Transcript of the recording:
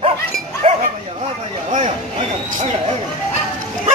Vaya, vaya, vaya, hágale, hágale, hágale.